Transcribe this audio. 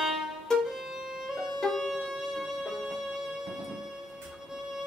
(no speech)